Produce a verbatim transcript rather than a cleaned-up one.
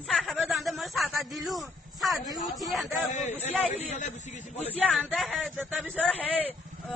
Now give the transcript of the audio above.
চাহ খাব যাওঁতে মই চাহ তাহ দিলো, চাহ দি উঠি সিহঁতে গুচি আহিল। গুচি আহোঁতে তাৰপিছত সেই।